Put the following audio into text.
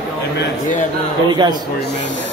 Hey, man. Yeah, man. Hey, you guys. For you, man.